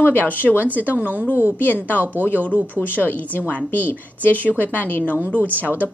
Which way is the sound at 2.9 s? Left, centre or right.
Left.